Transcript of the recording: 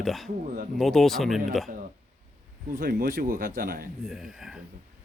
노도섬입니다. 후손이 모시고 갔잖아요. 예.